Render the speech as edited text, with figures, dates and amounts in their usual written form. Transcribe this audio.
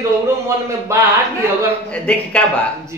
रउरो मन में बा कि अगर देखी का बा।